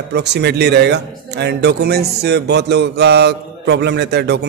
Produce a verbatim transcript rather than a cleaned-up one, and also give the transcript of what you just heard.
Approximately रहेगा। And documents बहुत लोगों का प्रॉब्लम रहता है, डॉक्यूमेंट्स।